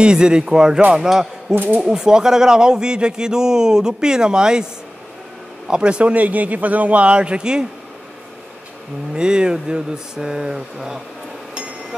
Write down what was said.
Misericórdia, ó, o foco era gravar o vídeo aqui do Pina, mas apareceu um neguinho aqui fazendo alguma arte aqui. Meu Deus do céu, cara.